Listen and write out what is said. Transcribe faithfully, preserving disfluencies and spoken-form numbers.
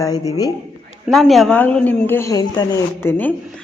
ಇದ್ದೀವಿ. ನಾನು ಯಾವಾಗಲೂ ನಿಮಗೆ ಹೇಳ್ತಾನೆ ಇರ್ತೀನಿ.